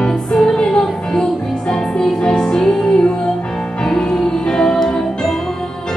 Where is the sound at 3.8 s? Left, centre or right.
Centre.